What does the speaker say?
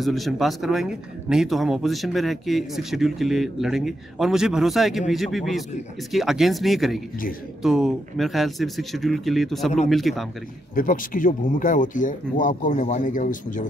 Resolution pass करवाएंगे, नहीं तो हम ऑपोजिशन में रह के सिक्स्थ शेड्यूल के लिए लड़ेंगे। और मुझे भरोसा है कि बीजेपी भी इसके अगेंस्ट नहीं करेगी। तो मेरे ख्याल से सिक्स्थ शेड्यूल के लिए तो सब लोग मिलकर काम करेंगे। विपक्ष की जो भूमिका होती है वो आपको निभाने की इसमें जरूरत।